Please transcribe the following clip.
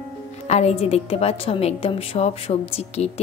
আর এই যে দেখতে পাচ্ছ আমি একদম সব সবজি কেটে।